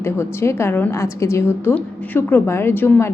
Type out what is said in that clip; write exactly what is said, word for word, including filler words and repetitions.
হচ্ছে, কারণ আজকে যেহেতু শুক্রবার, জুম্মার।